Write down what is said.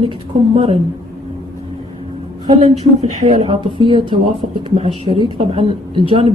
إنك تكون مرن. خلينا نشوف الحياة العاطفية، توافقك مع الشريك. طبعا الجانب.